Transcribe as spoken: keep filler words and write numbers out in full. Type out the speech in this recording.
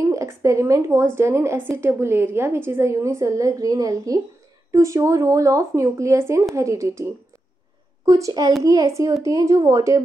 Experiment was done in Acetabularia, which is a unicellular green algae, to show role of nucleus in heredity. कुछ algae ऐसी होती हैं जो water.